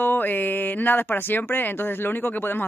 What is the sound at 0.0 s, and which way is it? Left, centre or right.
Speech, left.